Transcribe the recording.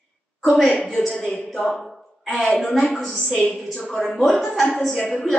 Come vi ho già detto, non è così semplice, occorre molta fantasia, per cui la